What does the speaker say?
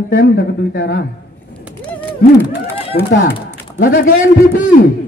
Tem da ka duitara. Kumta. Lada ka NPP.